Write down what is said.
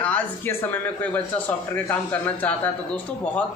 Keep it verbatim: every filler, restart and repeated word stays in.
आज के समय में कोई बच्चा सॉफ्टवेयर का काम करना चाहता है तो दोस्तों बहुत।